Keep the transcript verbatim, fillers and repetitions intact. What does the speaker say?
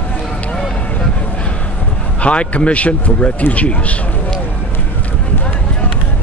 High Commission for Refugees.